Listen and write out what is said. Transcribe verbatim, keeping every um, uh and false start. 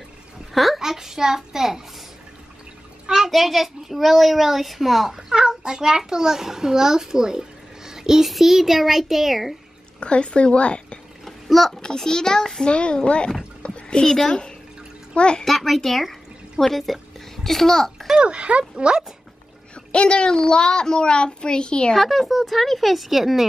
Huh? Extra fish. They're just really, really small. Like, we have to look closely. You see, they're right there. Closely what? Look, you see those? No, what? Do you see those? What? That right there. What is it? Just look. Oh, how, what? And there's a lot more up for here. How those little tiny fish get in there?